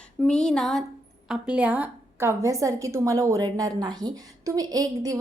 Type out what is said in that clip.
मी ना आपल्या काव्यासारखी तुम्हाला ओरडणार नाही. तुम्ही एक दिवस.